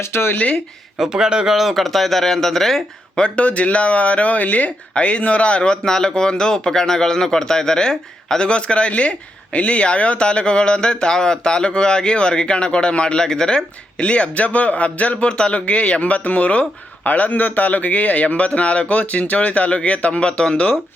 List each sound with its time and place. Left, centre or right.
0.0 s speech: left
0.9 s speech: centre
1.5 s speech: centre
3.2 s speech: left
14.0 s speech: left